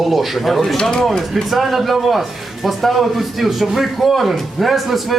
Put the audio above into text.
Оголошення робіть. Шановні, спеціально для вас поставили тут стіл, щоб ви кожен внесли свої.